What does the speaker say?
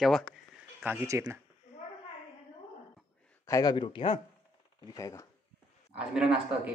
क्या हुआ, कहाँ की चेतना? खाएगा अभी रोटी? हाँ अभी खाएगा। आज मेरा नाश्ता।